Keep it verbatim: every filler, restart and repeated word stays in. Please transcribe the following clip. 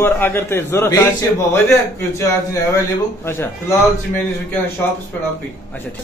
अगर तुम जरूरत। बेय वारियाह چھِ अवेलेबल। अच्छा। फिलहाल چھِ मेनिस वुनकैन शॉपस पे अकुई। अच्छा।